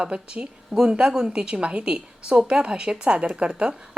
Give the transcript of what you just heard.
बाबतची गुंतागुंतीची माहिती सोप्या भाषेत सादर करतं.